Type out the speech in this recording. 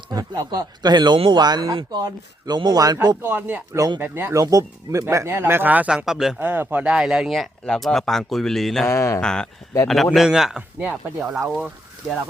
เราก็ ก็เห็นลงเมื่อวาน คัดก่อน ลงเมื่อวานปุ๊บ คัดก่อนเนี่ย ลง แบบเนี้ย ลงปุ๊บ แบบเนี้ยเราก็ แม่ค้าสั่งปั๊บเลย เออ พอได้แล้วอย่างเงี้ยเราก็ มาปางกุยบุรีนะ อ่า หา แบบ อันดับหนึ่งอ่ะ เนี่ยประเดี๋ยวเรา